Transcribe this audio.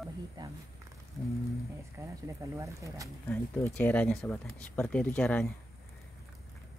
Hitam. Ya, sekarang sudah keluar cairannya. Nah, itu cairannya sahabat tani. Seperti itu caranya.